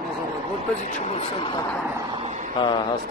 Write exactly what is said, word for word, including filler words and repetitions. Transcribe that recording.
Որպեսզի չմրսեն տաքանան։ Հա, հաս։